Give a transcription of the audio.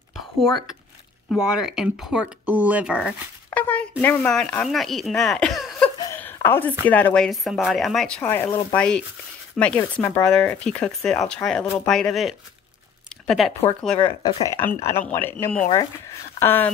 Pork water and pork liver. Okay, never mind. I'm not eating that. I'll just give that away to somebody. I might try a little bite. I might give it to my brother. If he cooks it, I'll try a little bite of it. But that pork liver, okay, I don't want it no more.